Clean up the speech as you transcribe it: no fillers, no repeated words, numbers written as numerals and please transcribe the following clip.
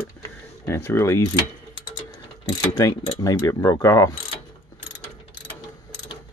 And it's real easy. Makes you think that maybe it broke off.